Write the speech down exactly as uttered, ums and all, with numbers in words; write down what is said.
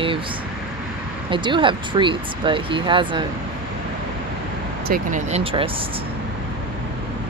I do have treats, but he hasn't taken an interest.